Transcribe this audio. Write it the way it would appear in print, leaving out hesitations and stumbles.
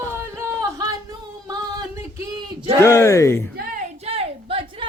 बोलो हनुमान की जय. जय जय.